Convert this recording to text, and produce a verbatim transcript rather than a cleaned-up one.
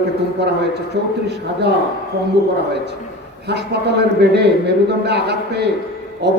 খুন করা হয়েছে, চৌত্রিশ হাজার পঙ্গু করা হয়েছে। হাসপাতালের বেডে মেরুদণ্ডে আঘাত পেয়ে।